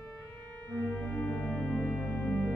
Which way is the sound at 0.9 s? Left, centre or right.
Centre.